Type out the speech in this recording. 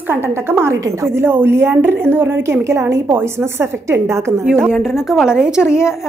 Content ഒക്കെ മാറിയിട്ടുണ്ട്. ഇതിൽ ഒലിയാൻഡ്രിൻ എന്ന് പറഞ്ഞൊരു കെമിക്കലാണ് ഈ പോയിസണസ് എഫക്റ്റ് ഉണ്ടാക്കുന്നത്. ഈ ഒലിയാൻഡ്രിനൊക്കെ വളരെ ചെറിയ